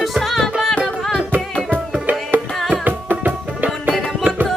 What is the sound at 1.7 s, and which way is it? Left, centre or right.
Music, right.